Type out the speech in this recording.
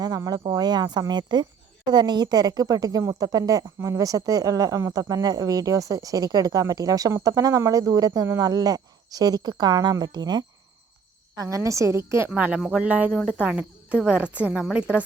നമ്മൾ പോയ ആ സമയത്ത് തന്നെ ഈ തിരക്ക് പെട്ടിട്ട് മുത്തപ്പന്റെ മുൻവശത്ത് ഉള്ള മുത്തപ്പന്റെ വീഡിയോസ് ശരിക്കും എടുക്കാൻ പറ്റിയില്ല. പക്ഷെ മുത്തപ്പനെ നമ്മൾ ദൂരത്ത് നിന്ന് നല്ല ശരിക്ക് കാണാൻ പറ്റീനെ. അങ്ങനെ ശരിക്ക് മലമുകളിലായതുകൊണ്ട് തണുത്ത് വിറച്ച് നമ്മൾ ഇത്ര.